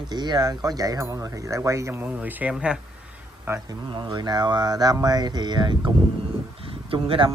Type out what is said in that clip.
Chỉ có vậy thôi mọi người, thì để quay cho mọi người xem ha. Rồi thì mọi người nào đam mê thì cùng chung cái đam.